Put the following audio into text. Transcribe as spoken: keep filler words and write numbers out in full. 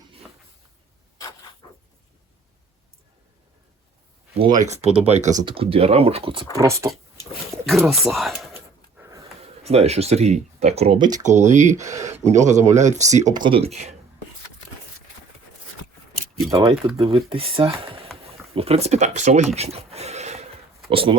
Лайк, вподобайка за таку діарамочку, це просто краса. Знаю, що Сергій так робить, коли у нього замовляють всі обкладинки. І давайте дивитися. Ну, в принципі, так, все логічно. Основна.